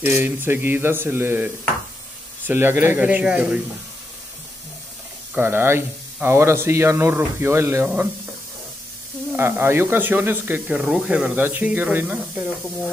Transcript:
Enseguida se le agrega, Chiquirrina. Caray, ahora sí ya no rugió el león. Hay ocasiones que ruge, ¿verdad, Chiquirrina? Pero como